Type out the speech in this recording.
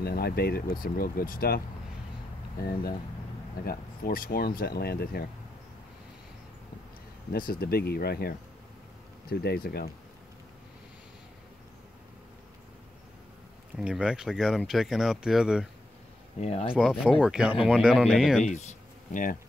And then I baited it with some real good stuff. And I got 4 swarms that landed here. And this is the biggie right here, 2 days ago. And you've actually got them checking out the other 4, counting the one down on the end. Bees. Yeah.